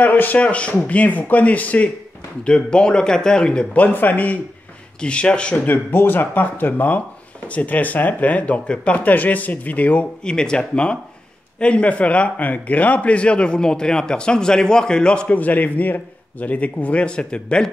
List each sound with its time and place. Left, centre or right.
0.0 s speech: left
2.4 s a man's voice: centre
3.7 s speech: left
5.0 s a man's voice: left
5.7 s speech: left
10.2 s a man's voice: centre
15.3 s speech: left